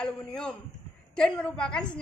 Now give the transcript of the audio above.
Aluminium dan merupakan